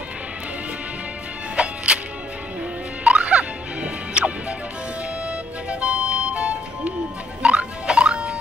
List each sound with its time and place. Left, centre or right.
1.6 s music: centre
3.0 s music: centre
5.7 s music: centre